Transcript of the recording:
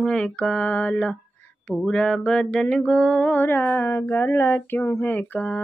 है काला, पूरा बदन गोरा गला क्यों है काला।